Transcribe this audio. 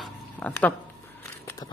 Mantap. Kita